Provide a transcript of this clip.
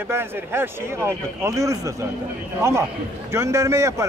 Benzeri her şeyi aldık. Alıyoruz da zaten. Ama gönderme yaparak.